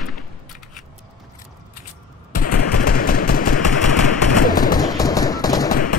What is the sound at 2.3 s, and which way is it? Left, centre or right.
Machine gun, centre.